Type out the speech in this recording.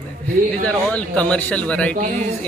These are all commercial varieties.